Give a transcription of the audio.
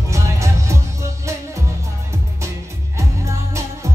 Mai em muốn bước lên đôi vai vì em đã nghe.